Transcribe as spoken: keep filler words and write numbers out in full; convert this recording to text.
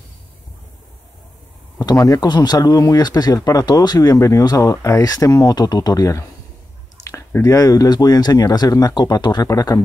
Motomaníacos, un saludo muy especial para todos y bienvenidos a, a este mototutorial. El día de hoy les voy a enseñar a hacer una copa torre para cambiar.